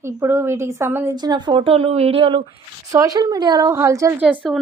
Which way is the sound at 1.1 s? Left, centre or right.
Right.